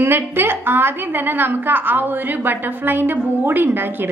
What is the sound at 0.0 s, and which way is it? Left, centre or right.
A woman's voice, right.